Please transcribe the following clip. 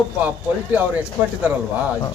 ಅವ್ರು ಎಕ್ಸ್ಪರ್ಟ್ ಇದ್ದಾರಲ್ವಾ.